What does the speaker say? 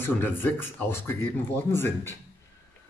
1906 ausgegeben worden sind.